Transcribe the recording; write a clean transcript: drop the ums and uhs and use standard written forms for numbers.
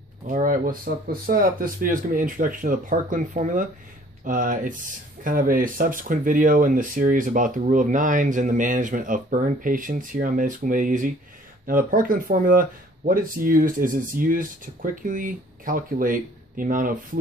All right, what's up, what's up? This video is gonna be an introduction to the Parkland formula. It's kind of a subsequent video in the series about the rule of nines and the management of burn patients here on Med School Made Easy. Now the Parkland formula, what it's used is it's used to quickly calculate the amount of